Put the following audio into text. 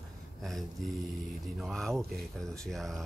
di know-how che credo sia